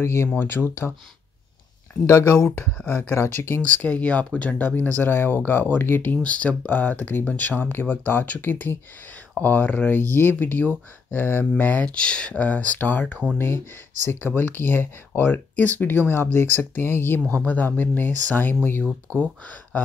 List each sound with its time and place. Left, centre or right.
0.0 s speech: left
2.0 s speech: left
2.3 s speech: centre
3.2 s speech: left
3.6 s speech: centre
11.8 s speech: centre